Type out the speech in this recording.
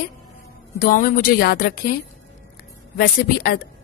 दुआओं में मुझे याद रखें। वैसे भी।